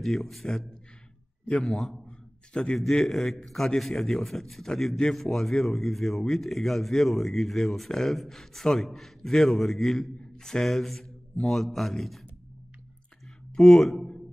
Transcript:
2O7 2 moins, c'est-à-dire K2Cr2O7, c'est-à-dire 2 fois 0,08 égale 0,016, sorry, 0,16 mol par litre. Pour